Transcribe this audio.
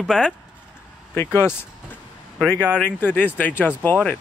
Bad, because regarding to this, they just bought it.